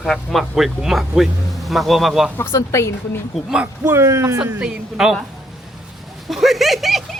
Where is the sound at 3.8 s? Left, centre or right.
Right.